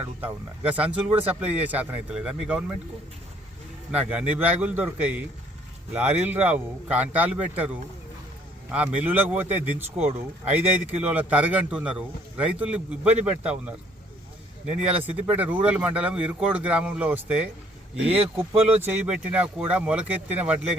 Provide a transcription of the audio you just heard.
అడుగుతా ఉన్నా. ఇక సంచులు కూడా సప్లై చేసే చేతనైతలేదా మీ గవర్నమెంట్కు? నా గన్ని బ్యాగులు దొరకాయి, లారీలు రావు, కాంటాలు పెట్టరు, ఆ మిల్లులకు పోతే దించుకోడు, 5-5 కిలోల తరగంటున్నారు, రైతుల్ని ఇబ్బంది పెడతా ఉన్నారు. నేను ఇలా సిద్దిపేట రూరల్ మండలం ఇరుకోడు గ్రామంలో వస్తే ఏ కుప్పలో చేయి పెట్టినా కూడా మొలకెత్తిన వడ్లే.